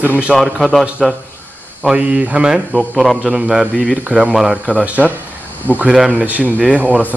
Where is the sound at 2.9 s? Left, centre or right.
Centre.